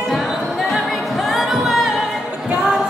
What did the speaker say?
Down in every kind of way, but God.